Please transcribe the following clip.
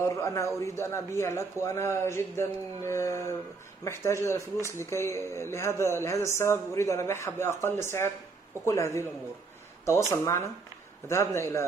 أنا أريد أن أبيع لك وأنا جدا محتاج إلى الفلوس لهذا السبب أريد أن أبيعها بأقل سعر وكل هذه الأمور. تواصل معنا، ذهبنا إلى.